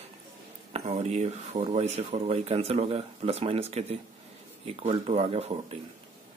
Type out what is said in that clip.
और ये 4y से 4y cancel हो गया, प्लस माइनस के थे, इक्वल टू आ गया 14।